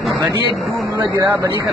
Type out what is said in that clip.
Badii hedduu nurra jira badii.